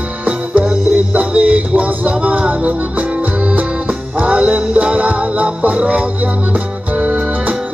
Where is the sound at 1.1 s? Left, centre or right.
Right.